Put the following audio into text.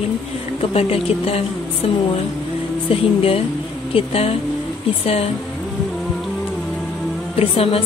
Kepada kita semua sehingga kita bisa bersama.